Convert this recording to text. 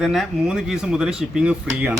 തന്നെ 3 പീസ് മുതൽ shipping free ആണ്.